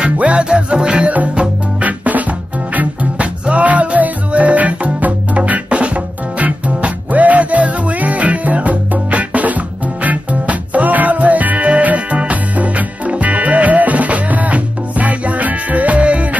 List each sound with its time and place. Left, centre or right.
0.0 s music: right